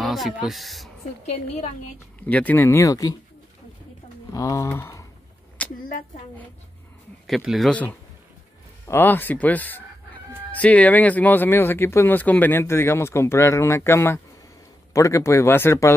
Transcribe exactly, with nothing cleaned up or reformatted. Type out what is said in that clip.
Ah, sí, pues. Ya tiene nido aquí. Ah. Qué peligroso. Ah, sí, pues. Sí, ya ven, estimados amigos, aquí pues no es conveniente, digamos, comprar una cama, porque pues va a ser para